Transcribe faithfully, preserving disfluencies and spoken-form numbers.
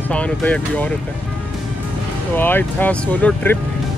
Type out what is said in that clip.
इंसान होता है या कोई और होता है। तो आज था सोलो ट्रिप।